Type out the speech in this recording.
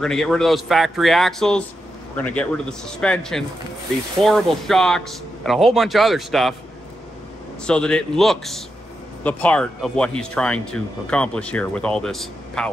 We're going to get rid of those factory axles. We're going to get rid of the suspension, these horrible shocks, and a whole bunch of other stuff so that it looks the part of what he's trying to accomplish here with all this power.